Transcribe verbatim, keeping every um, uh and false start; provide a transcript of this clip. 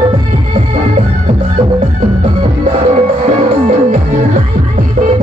(no speech)